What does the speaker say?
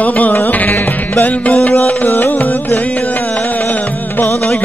Ben buralı değilim, bana.